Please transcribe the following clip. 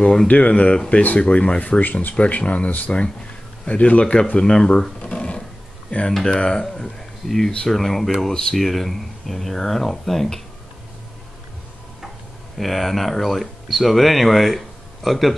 I'm doing basically my first inspection on this thing. I did look up the number, and you certainly won't be able to see it in here, I don't think. Yeah, not really. So, but anyway, I looked up